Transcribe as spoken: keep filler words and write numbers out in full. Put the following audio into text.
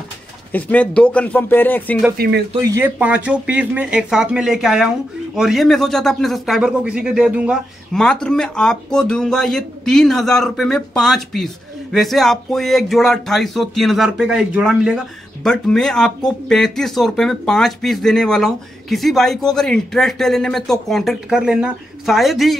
इसमें दो confirm pair हैं, एक सिंगल फीमेल। तो ये पांचों पीस मैं एक साथ में लेके आया हूं और ये मैं सोचा था अपने सब्सक्राइबर को किसी के दे दूंगा, मात्र मैं आपको दूंगा ये तीन हजार रुपये में पांच पीस। वैसे आपको ये एक जोड़ा अट्ठाईस सौ तीन हजार रुपये का एक जोड़ा मिलेगा, बट मैं आपको पैंतीस सौ रुपये में पांच पीस देने वाला हूं। किसी भाई को अगर इंटरेस्ट है लेने में तो कांटेक्ट कर लेना, शायद ही।